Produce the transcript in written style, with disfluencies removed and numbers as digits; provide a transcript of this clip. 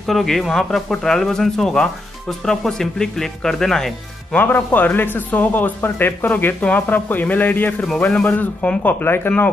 करोगे वहाँ पर आपको trial version show होगा, उस पर आपको सिंपली क्लिक कर देना है। वहाँ पर आपको early access show होगा, उस पर टैप करोगे तो वहाँ पर आपको ईमेल आईडी या फिर मोबाइल नंबर से फॉर्म को अप्लाई करना होगा।